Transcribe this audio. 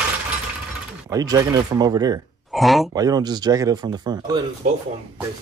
Why you jacking it from over there? Huh? Why you don't just jack it up from the front? Putting both of them.